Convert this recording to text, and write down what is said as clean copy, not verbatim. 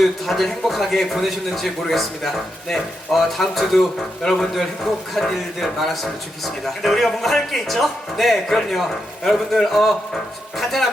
다들 행복하게 보내셨는지 모르겠습니다. 네, 다음 주도 여러분들 행복한 일들 많았으면 좋겠습니다. 근데 우리가 뭔가 할 게 있죠? 네, 그럼요. 여러분들 간단한.